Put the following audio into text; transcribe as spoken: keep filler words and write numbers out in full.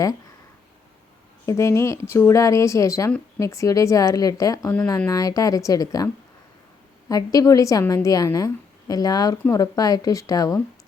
ഇതിനി ചൂടാറിയ ശേഷം മിക്സിയുടെ ജാറിലിട്ട് ഒന്ന് നന്നായിട്ട് അരച്ചെടുക്കാം. അടിപൊളി ചമ്മന്തിയാണ്, എല്ലാവർക്കും ഉറപ്പായിട്ടും ഇഷ്ടാവും.